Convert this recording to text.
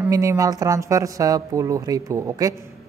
Minimal transfer 10.000. Oke.